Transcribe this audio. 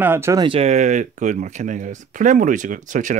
저는 이제 그 뭐 이렇게 플램으로 이제 설치를.